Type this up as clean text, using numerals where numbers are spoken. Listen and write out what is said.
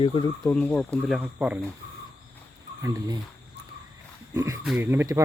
എടുത്തൊന്നും കുഴപ്പമൊന്നുമില്ല എന്നൊക്കെ പറഞ്ഞു. കണ്ടില്ലേ വീടിനെ പറ്റി.